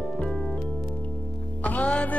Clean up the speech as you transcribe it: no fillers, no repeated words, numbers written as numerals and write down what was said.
Are